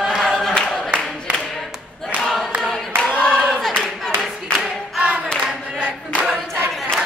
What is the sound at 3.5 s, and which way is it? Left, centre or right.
Clapping, centre.